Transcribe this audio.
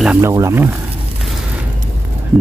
Làm lâu lắm rồi.